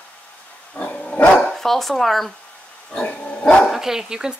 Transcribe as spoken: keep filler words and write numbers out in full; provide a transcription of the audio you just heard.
False alarm. Okay, you can